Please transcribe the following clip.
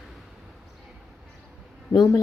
Normal.